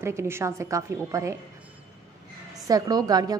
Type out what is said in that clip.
के निशान से काफी ऊपर है। सैकड़ों गाड़ियां।